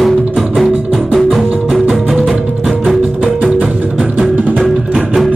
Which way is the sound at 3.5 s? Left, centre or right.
Right.